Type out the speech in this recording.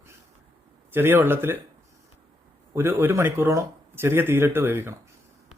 ചെറിയ വെള്ളത്തിൽ ഒരു മണിക്കൂറോളം ചെറിയ തീയിലിട്ട് വേവിക്കണം.